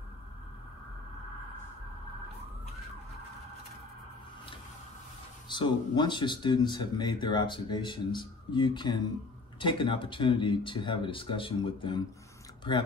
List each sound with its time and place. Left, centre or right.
5.5 s speech: centre